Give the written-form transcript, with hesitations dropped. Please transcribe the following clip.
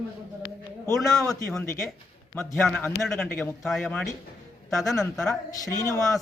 ಪೂರ್ಣಾವತಿಯೊಂದಿಗೆ ಮಧ್ಯಾಹ್ನ 12 ಗಂಟೆಗೆ ಮುಕ್ತಾಯ ಮಾಡಿ, ತದನಂತರ ಶ್ರೀನಿವಾಸ.